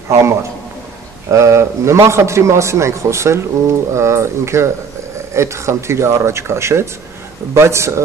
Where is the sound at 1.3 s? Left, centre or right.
Right.